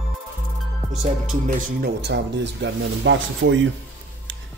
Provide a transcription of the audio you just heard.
What's happening, Tube Nation? You know what time it is. We got another unboxing for you.